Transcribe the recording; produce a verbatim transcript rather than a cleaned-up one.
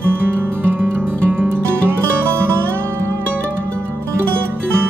(no speech)